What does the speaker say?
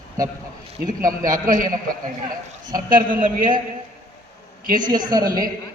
ತಪ್ಪು. ಇದಕ್ಕೆ ನಮ್ದು ಆಗ್ರಹ ಏನಪ್ಪ ಅಂತಂದ್ರೆ, ಸರ್ಕಾರದಿಂದ ನಮಗೆ KCSR ಅಲ್ಲಿ.